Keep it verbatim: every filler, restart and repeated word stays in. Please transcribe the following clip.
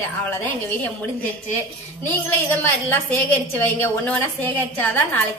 அவ்வளோதான், எங்கள் வீடியோ முடிஞ்சிருச்சு. நீங்களும் இதை மாதிரிலாம் சேகரித்து வைங்க. ஒன்று ஒன்றா சேகரிச்சாதான் நாளைக்கு.